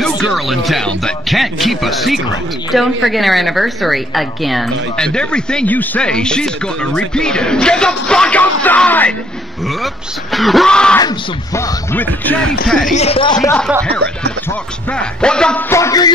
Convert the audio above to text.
New girl in town that can't keep a secret. Don't forget our anniversary again. And everything you say, she's gonna repeat it. Get the fuck outside! Oops. Run! Have some fun with Chatty Patty. She's the parrot that talks back. What the fuck are you?